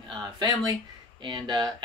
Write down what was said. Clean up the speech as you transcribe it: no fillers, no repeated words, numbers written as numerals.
family, and